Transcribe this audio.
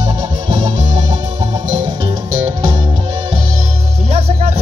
Y ya se cansó.